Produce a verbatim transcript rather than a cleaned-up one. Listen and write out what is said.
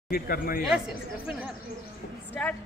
Hit करना ही है। Yes yes definitely. Start.